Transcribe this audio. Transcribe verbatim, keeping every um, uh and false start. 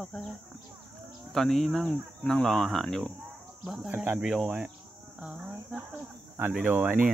ตอนนี้นั่งนั่งรออาหารอยู่ อัดอัดวิดีโอไว้ อ๋อ อัดวิดีโอไว้นี่。